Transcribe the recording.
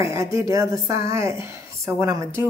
I did the other side. So what I'm gonna do